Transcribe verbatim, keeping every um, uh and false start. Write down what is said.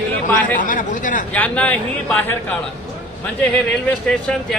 बाहेर यांनाही बाहेर काढा. म्हणजे हे रेल्वे स्टेशन.